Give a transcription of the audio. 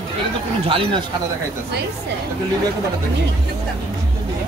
এটা তো কোনো ঝালি না, সাদা দেখাইতেছে। এটা লিবিয়াকে পাঠাতে কি?